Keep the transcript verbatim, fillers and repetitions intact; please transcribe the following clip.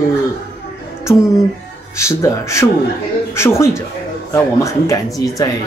忠实的受受惠者，呃，我们很感激在。